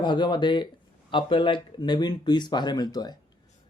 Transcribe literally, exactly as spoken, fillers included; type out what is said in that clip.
भागामध्ये आपल्याला एक नवीन ट्विस्ट पाहायला मिळतो आहे.